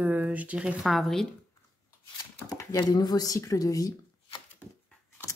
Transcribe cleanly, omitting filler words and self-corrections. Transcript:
Je dirais fin avril. Il y a des nouveaux cycles de vie.